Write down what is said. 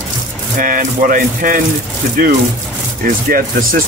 And what I intend to do is get the system.